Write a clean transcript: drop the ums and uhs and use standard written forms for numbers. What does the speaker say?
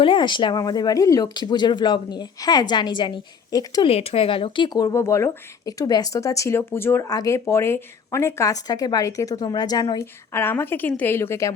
চলে আসলাম আমাদের বাড়ির লক্ষ্মী পুজোর ভ্লগ নিয়ে। হ্যাঁ জানি জানি একটু লেট হয়ে গেল, কি করব বলো, একটু ব্যস্ততা ছিল পুজোর আগে পরে অনেক কাজ থাকে বাড়িতে, তো তোমরা জানোই। আর আমাকে কিন্তু এই লোকে কেমন।